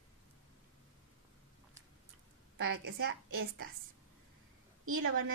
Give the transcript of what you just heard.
Para que sea estas. Y lo van a